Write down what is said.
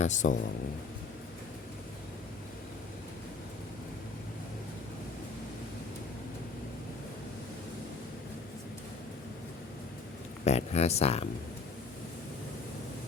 2 853